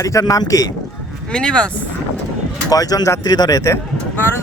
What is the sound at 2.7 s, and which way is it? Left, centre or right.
Speech, left.